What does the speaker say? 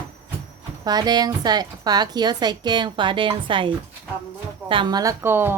ฝาแดงใส่ฝาเขียวใส่แกง ฝาแดงใส่ ตำมะละกอ ตำมะละกอ